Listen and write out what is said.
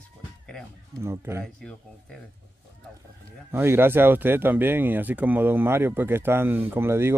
Créanme, agradecido con ustedes por la oportunidad. No, y gracias a usted también, y así como don Mario, pues que están, como le digo,